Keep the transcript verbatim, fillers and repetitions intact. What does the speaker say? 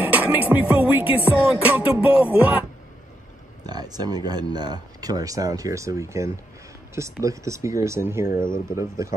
That makes me feel weak and so uncomfortable. Why? All right, so I'm gonna go ahead and uh, kill our sound here so we can just look at the speakers and hear a little bit of the